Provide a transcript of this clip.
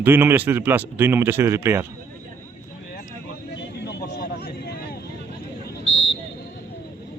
2 নম্বর জার্সিদের plus 2 নম্বর জার্সিদের player.